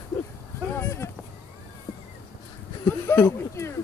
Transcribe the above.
What's wrong with you?